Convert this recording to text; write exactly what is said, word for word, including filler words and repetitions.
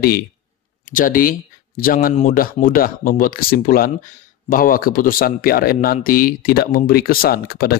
Jadi, jangan mudah-mudah membuat kesimpulan bahawa keputusan P R N nanti tidak memberi kesan kepada